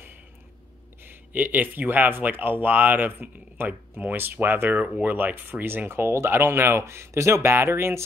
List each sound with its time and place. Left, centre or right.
1.0 s speech: right